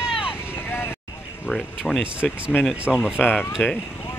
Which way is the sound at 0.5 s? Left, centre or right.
Left.